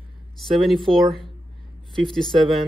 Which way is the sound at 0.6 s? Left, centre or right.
Centre.